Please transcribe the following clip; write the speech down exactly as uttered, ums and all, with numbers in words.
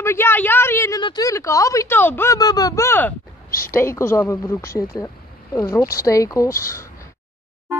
Maar ja, Jari in de natuurlijke habitat. Buh, buh, buh, buh. Stekels aan mijn broek zitten. Rotstekels.